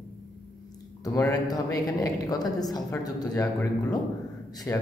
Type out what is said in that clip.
তো মনে রাখতে হবে এখানে একটি কথা যে সালফারযুক্ত যে আকরিকগুলো সেই।